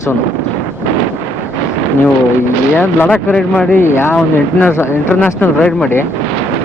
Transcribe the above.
ನೀವು ಏನು ಲಡಾಖ್ ರೈಡ್ ಮಾಡಿ, ಯಾವ ಒಂದು ಇಂಟರ್ನ್ಯಾಷನಲ್ ರೈಡ್ ಮಾಡಿ.